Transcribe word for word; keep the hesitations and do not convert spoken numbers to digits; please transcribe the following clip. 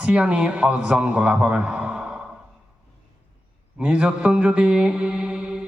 সিয়ানি অর্জন করা পরে। নিজতুন যদি।